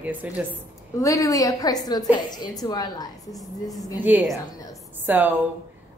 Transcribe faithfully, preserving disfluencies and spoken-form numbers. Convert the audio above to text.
We're just literally a personal touch into our lives. This is, this is gonna yeah. be something else. So.